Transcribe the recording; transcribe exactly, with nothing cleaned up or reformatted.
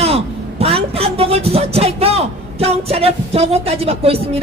방탄복을 두서쳐 입고 경찰의 경호까지 받고 있습니다.